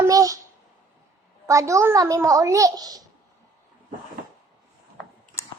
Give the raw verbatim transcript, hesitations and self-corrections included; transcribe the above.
Mi. Padung na mi mauli.